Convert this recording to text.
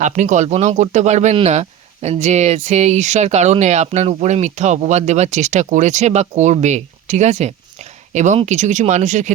আপনি কল্পনাও করতে পারবেন না যে সে ঈর্ষার কারণে আপনার উপরে মিথ্যা অপবাদ দেওয়ার চেষ্টা করেছে বা করবে, ঠিক আছে? এবং কিছু কিছু মানুষের।